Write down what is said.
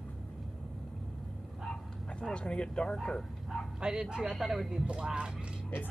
I thought it was going to get darker. I did too. I thought it would be black. It's